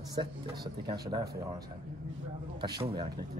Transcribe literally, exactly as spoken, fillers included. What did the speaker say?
Sett det, så det är kanske därför jag har en sån här personlig anknytning.